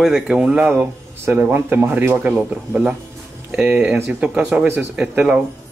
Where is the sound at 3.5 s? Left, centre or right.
Centre.